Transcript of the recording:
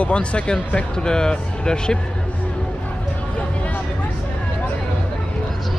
1 second back to the ship.